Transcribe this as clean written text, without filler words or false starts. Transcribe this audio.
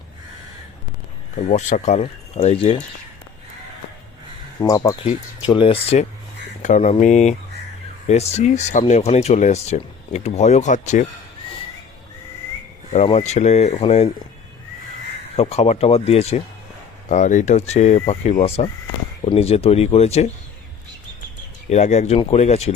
বর্ষাকাল। আর এই যে মা পাখি চলে এসছে, কারণ আমি এসছি সামনে ওখানেই চলে এসছে, একটু ভয়ও খাচ্ছে। আর আমার ছেলে ওখানে সব খাবার টাবার দিয়েছে। আর এইটা হচ্ছে পাখির বাসা, ও নিজে তৈরি করেছে, এর আগে একজন করে গেছিল।